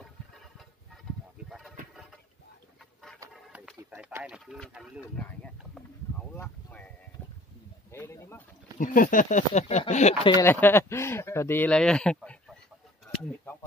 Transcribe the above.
เอาบีบไป ไอ้ที่ใส่ๆเนี่ยคือให้มันลื่นง่ายไง เอาละแหม เทเลยดีมั้ง เทเลย พอดีเลย ค่อยๆ ปิดสอง